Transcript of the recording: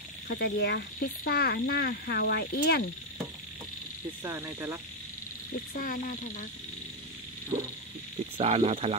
เขาจะเดียพิซซ่าหน้าฮาวายเอียน พิซซ่าในทะลัก พิซซ่าหน้าทะลัก พิซซ่านาทะลัก